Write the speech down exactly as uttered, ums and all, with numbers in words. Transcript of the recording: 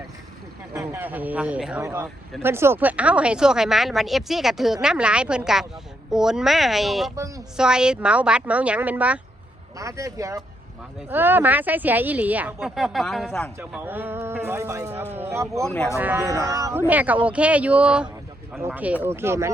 โอเคเอาเพิ่นโศกเพิ่นเอาให้โศกให้หมานบัด FC ก็ถือกน้ำหลายเพิ่นก็โอนมาให้ซอยเหมาบัตรเหมาหยังแม่นบ่ มาเจ๊เขียวครับ มาเลย เออหมาใส่เสียอีหลีอ่ะ มาให้สั่ง จะเหมาร้อยใบครับ ครับผม คุณแม่ก็โอเคเนาะ คุณแม่ก็โอเคอยู่ โอเคโอเคมัน